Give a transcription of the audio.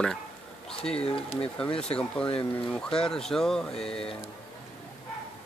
Sí, mi familia se compone de mi mujer, yo,